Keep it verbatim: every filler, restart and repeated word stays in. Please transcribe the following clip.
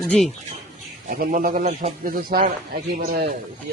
জি। এখন মনে করলেন সবকিছু স্যার একেবারে।